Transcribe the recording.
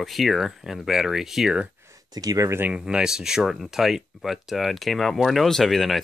Here and the battery here to keep everything nice and short and tight, but it came out more nose heavy than I